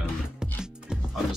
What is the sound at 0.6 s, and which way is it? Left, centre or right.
Music, centre.